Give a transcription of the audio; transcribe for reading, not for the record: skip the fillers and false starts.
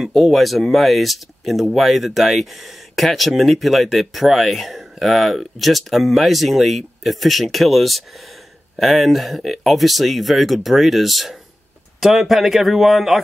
I'm always amazed in the way that they catch and manipulate their prey. Just amazingly efficient killers and obviously very good breeders. Don't panic, everyone. I